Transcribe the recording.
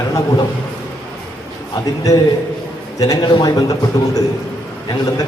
ഭരണകൂടം അതിന്റെ ജനങ്ങളുമായി ബന്ധപ്പെട്ടുകൊണ്ട് ഞങ്ങൾ എന്തൊക്കെ